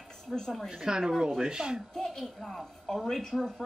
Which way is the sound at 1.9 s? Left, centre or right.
Centre.